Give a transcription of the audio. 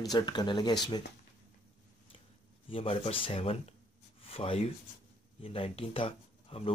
Insert करने लगे इसमें। ये हमारे पास 7 5, ये 19 था, हम लोग।